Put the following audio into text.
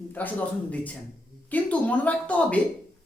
রাষ্ট্র দর্শন দিচ্ছেন। কিন্তু মনে রাখতে হবে,